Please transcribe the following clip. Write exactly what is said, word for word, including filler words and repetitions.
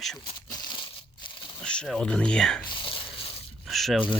Ще один є. Ще один.